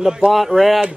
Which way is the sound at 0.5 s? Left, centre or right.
Centre.